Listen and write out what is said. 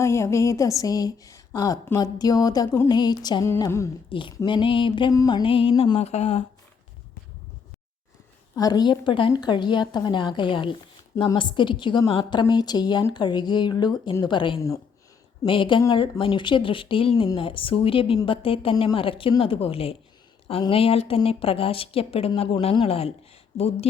വേദസേ ആത്മദ്യോതഗുണൈ ഛന്നം ഇഹ്മനേ ബ്രഹ്മണേ നമഃ. അറിയപ്പെടാൻ കഴിയാത്തവനാകയാൽ നമസ്കരിക്കുക മാത്രമേ ചെയ്യാൻ കഴിയുകയുള്ളൂ എന്ന് പറയുന്നു. മേഘങ്ങൾ മനുഷ്യദൃഷ്ടിയിൽ നിന്ന് സൂര്യബിംബത്തെ തന്നെ മറയ്ക്കുന്നതുപോലെ അങ്ങയാൽ തന്നെ പ്രകാശിക്കപ്പെടുന്ന ഗുണങ്ങളാൽ ബുദ്ധി.